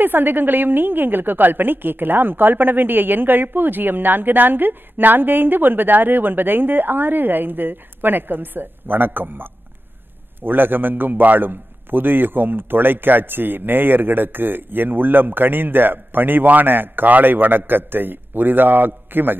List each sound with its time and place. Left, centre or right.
0.0 s a woman's voice: right